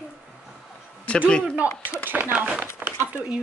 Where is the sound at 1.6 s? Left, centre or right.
Right.